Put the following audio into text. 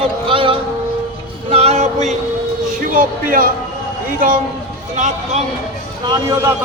স্নায়পি শিবপ্রিয়া ইদং স্নাত্থং স্নানীয়দা।